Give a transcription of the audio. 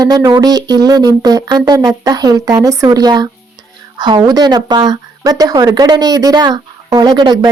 ನೋಡಿ ಇಲ್ಲೇ ನಿಂತೆ ಅಂತ ನಗ್ತಾ ಹೇಳ್ತಾನೆ ಸೂರ್ಯ. ಹೌದೇನಪ್ಪ, ಮತ್ತೆ ಹೊರಗಡೆನೆ ಇದ್ದೀರಾ? ಒಳಗಡೆ.